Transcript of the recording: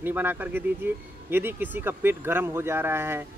बना करके दीजिए। यदि किसी का पेट गर्म हो जा रहा है,